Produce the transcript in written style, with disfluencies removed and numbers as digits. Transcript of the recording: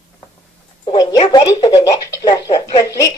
When you're ready for the next lesson, press.